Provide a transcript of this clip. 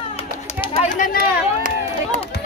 Kain na na.